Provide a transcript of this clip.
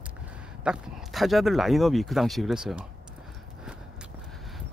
딱 타자들 라인업이 그 당시에 그랬어요.